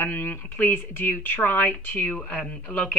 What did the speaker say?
Please do try to locate.